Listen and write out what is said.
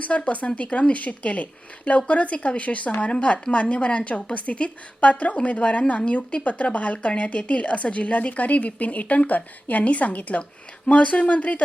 पसंतीक्रम निश्चित केले. लवकरच एका विशेष समारंभात मान्यवरांच्या उपस्थितीत पात्र उमेदवारांना नियुक्तीपत्र बहाल करण्यात येतील, असं जिल्हाधिकारी विपिन इटनकर यांनी सांगितलं. महसूल मंत्री.